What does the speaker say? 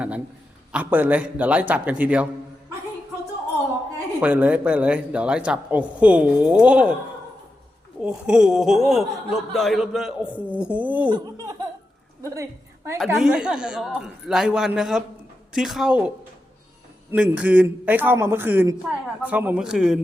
ดนั้นอ่ะเปิดเลย เดี๋ยวไล่จับกันทีเดียว ไม่เขาจะออกไง เปิดเลยเปิดเลย เดี๋ยวไล่จับ โอ้โห โอ้โหหลบได้หลบเลยโอ้โห ดูดิไม่ อันนี้ กันไว้ก่อนเดี๋ยวเขาออก รายวันนะครับ ที่เข้าหนึ่งคืนไอ้ยเข้ามาเมื่อคืน ใช่ค่ะ เข้ามาเมื่อคืน